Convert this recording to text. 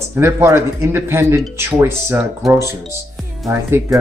And they're part of the Independent Choice Grocers. I think